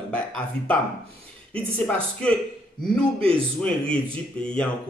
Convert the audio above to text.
Bay avi pa m. Li di se paske nou bezwen redwi peyi a an.